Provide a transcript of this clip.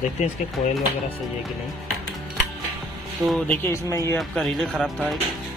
देखते हैं इसके कोयल वगैरह सही है कि नहीं। तो देखिए इसमें ये आपका रिले ख़राब था एक।